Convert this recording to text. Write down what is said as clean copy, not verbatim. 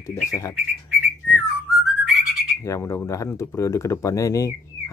Tidak sehat. Ya, mudah-mudahan untuk periode kedepannya ini.